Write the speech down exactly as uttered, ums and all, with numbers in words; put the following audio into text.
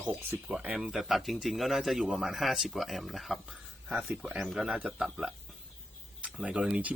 หกสิบ กว่าแอมป์แต่ตัดจริง ๆ ก็น่าจะอยู่ประมาณ ห้าสิบ กว่าแอมป์นะครับ ห้าสิบ กว่าแอมป์ก็น่าจะตัดละ ในกรณีที่